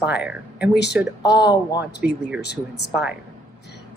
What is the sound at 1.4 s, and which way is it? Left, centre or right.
Speech, centre.